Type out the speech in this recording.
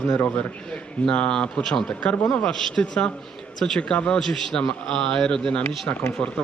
Rower na początek. Karbonowa sztyca, co ciekawe, oczywiście tam aerodynamiczna, komfortowa.